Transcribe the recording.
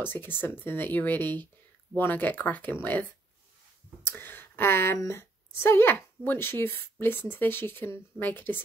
Botzic is something that you really want to get cracking with. So yeah, once you've listened to this, you can make a decision.